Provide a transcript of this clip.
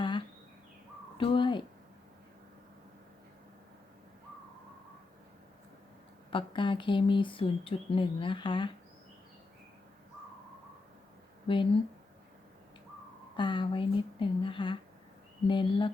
ด้วย ปากกาเคมี 0.1 นะคะ เว้น ตาไว้นิดนึงนะคะ เน้นแล้ว